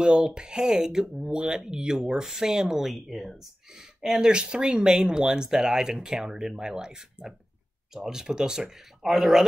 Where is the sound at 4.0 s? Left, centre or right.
Centre.